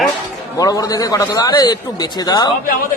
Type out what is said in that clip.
বড় বড় দেখে কটা তোলা। আরে একটু বেছে দাও।